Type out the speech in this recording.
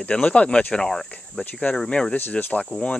It doesn't look like much of an arc, but you got to remember this is just like one